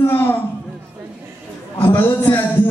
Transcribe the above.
Ambazonia din.